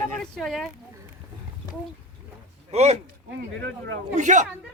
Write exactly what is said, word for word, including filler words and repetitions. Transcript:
버리시오, 예. 어이, 꼭 밀어주라고. 으쌰!